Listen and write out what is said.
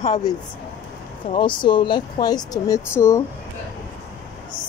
Have it. You can also likewise tomato.